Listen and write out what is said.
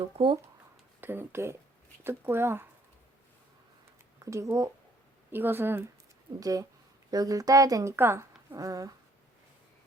놓고 이렇게 뜯고요. 그리고 이것은 이제 여기를 따야 되니까.